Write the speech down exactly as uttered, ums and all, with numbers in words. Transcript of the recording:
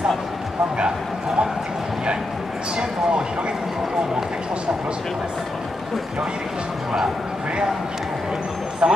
ファンが共に手を取り合い、支援の輪を広げていくことを目的としたプロジェクトです。読売巨人軍はふれあいの広場。